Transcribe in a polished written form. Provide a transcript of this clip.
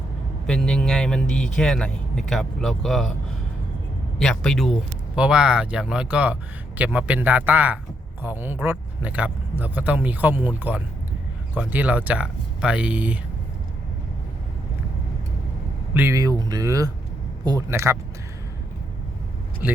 เป็นยังไงมันดีแค่ไหนนะครับ เราก็ อยากไปดู เพราะว่าอย่างน้อยก็เก็บมาเป็น Data ของรถนะครับ เราก็ต้องมีข้อมูลก่อน ก่อนที่เราจะไป รีวิวหรือ พูดนะครับ